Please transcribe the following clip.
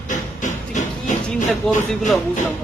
তুই কি চিন্তা করো সেগুলো বুঝলাম না।